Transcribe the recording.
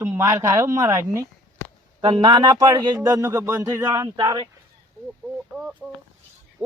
તું માર ખાયો મારા આજની. તને ના ના પાડ કે એકદમ કે બંધ થઈ જવાનું તારે.